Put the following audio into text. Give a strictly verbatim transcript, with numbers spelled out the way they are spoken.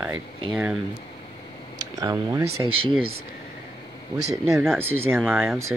And I want to say she is, was it? No, not Suzanne Lai. I'm so